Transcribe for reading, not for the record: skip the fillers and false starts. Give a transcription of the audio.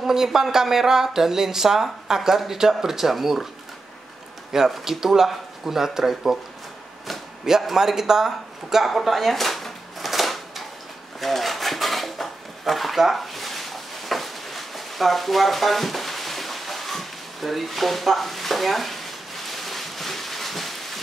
Menyimpan kamera dan lensa agar tidak berjamur. Ya, begitulah guna dry box. Ya, mari kita buka kotaknya. Ya, kita buka, kita keluarkan dari kotaknya.